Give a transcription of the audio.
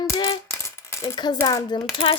Kazandığım taş.